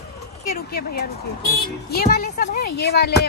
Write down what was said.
रुकिए भैया रुकिए, ये वाले सब हैं, ये वाले।